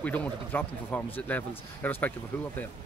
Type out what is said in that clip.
We don't want to be dropping performance levels, irrespective of who we're playing.